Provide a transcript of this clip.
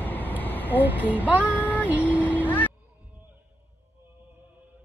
Okay, bye!